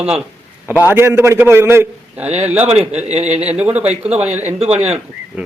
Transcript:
അപ്പൊ ആദ്യം എന്ത് പണിക്ക് പോയിരുന്നത്? ഞാൻ എല്ലാ പണിയും എന്നെ കൊണ്ട് പൈക്കുന്ന പണി എന്ത് പണിയാണ്.